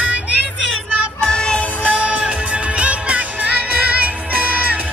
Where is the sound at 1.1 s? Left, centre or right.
Left.